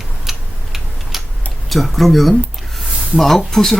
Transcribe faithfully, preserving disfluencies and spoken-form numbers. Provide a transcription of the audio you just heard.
자, 그러면 뭐 아웃풋을.